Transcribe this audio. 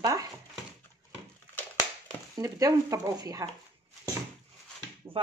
نبداو نطبعوا فيها.